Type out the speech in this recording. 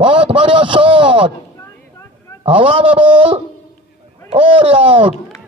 बहुत बढ़िया शॉट, हवा में बॉल और आउट।